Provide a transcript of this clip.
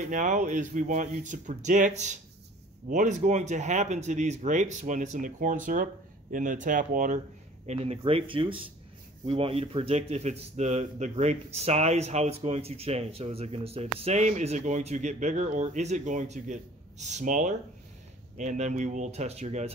Now is we want you to predict what is going to happen to these grapes when it's in the corn syrup, in the tap water, and in the grape juice. We want you to predict if it's the grape size, how it's going to change. So is it going to stay the same? Is it going to get bigger, or is it going to get smaller? And then we will test your guys'